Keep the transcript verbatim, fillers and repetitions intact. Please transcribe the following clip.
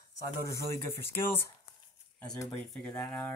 Side loader is really good for skills, as everybody figured that out.